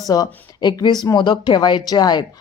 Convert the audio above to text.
असं 21 मोदक ठेवायचे आहेत.